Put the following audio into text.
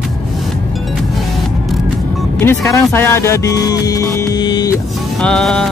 Ini sekarang saya ada di